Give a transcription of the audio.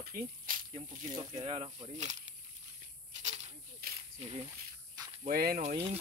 Aquí, y un poquito que a las orillas. Sí. Bueno, Inti.